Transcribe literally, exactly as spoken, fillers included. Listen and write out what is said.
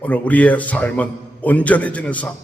오늘 우리의 삶은 온전해지는 삶.